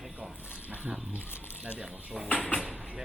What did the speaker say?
ให้ก่อนนะครับ แล้วเดี๋ยวตัว